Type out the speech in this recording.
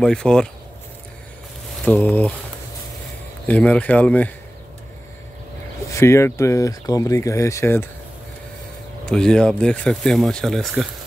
4x4। तो ये मेरे ख़्याल में फिएट कंपनी का है शायद। तो ये आप देख सकते हैं माशाल्लाह इसका।